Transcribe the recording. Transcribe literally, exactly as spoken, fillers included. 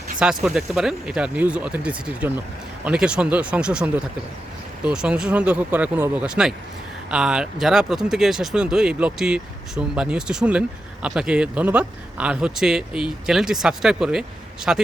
Search করে দেখতে পারেন, এটা নিউজ অথেন্টিসিটির জন্য। অনেকের সন্দেহ, সংশয় সন্দেহ থাকতে পারে, তো সংশয় সন্দেহ করার কোনো অবকাশ নাই। আর যারা প্রথম থেকে শেষ পর্যন্ত এই ব্লগটি বা নিউজটি শুনলেন, আপনাকে ধন্যবাদ। আর হচ্ছে এই চ্যানেলটি সাবস্ক্রাইব করবে সাথে।